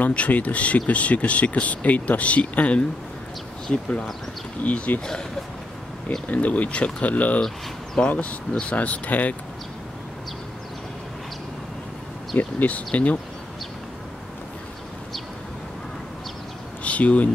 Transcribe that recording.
16668 cm, zebra easy. Yeah, and we check the box, the size tag. Yeah, this Daniel. See you in.